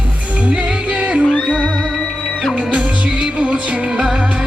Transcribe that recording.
내게로 가 눈치 보지 마.